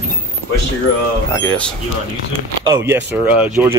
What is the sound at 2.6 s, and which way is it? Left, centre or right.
Speech, centre.